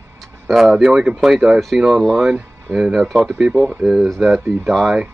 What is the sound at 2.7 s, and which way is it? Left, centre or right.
Speech, centre.